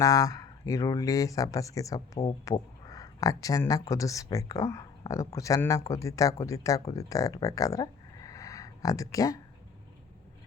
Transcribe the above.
ಈರುಳ್ಳಿ, ಸಬ್ಬಸಿಗೆ ಸೊಪ್ಪು, ಉಪ್ಪು ಹಾಕಿ ಚೆನ್ನಾಗಿ ಕುದಿಸ್ಬೇಕು. ಅದು ಚೆನ್ನಾಗಿ ಕುದೀತಾ ಕುದೀತಾ ಕುದೀತಾ ಇರಬೇಕಾದ್ರೆ ಅದಕ್ಕೆ.